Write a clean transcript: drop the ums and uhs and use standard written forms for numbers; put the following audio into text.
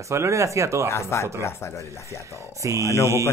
La Lore la hacía todas con nosotros. La Salore la hacía todo. Sí. Nos buscó.